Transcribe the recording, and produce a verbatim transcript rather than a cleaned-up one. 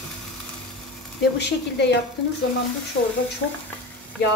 Ve bu şekilde yaptığınız zaman bu çorba çok yağ.